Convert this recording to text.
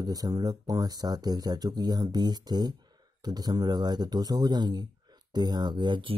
0.5714, चूँकि यहाँ 20 थे तो दशमलव लगाए तो 200 हो जाएंगे, तो यहाँ आ गया।